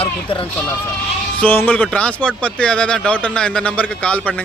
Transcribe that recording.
கொடுத்துட்றேன்னு சொன்னார் sir. So உங்களுக்கு transport பற்றி ஏதாவது டவுட்னா இந்த நம்பருக்கு கால் பண்ணுங்க.